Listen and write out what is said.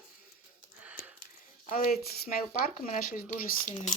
Але ці смайл парки мене щось дуже сильно.